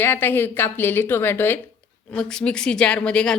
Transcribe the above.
आता हे कापलेले टोमॅटो आहेत, मग मिक्सी जारमध्ये घालून.